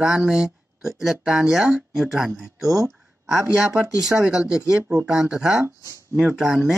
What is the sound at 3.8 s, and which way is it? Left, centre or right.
Speech, centre.